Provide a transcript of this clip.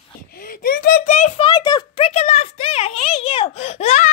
This is the day 5, the freaking last day. I hate you. Ah!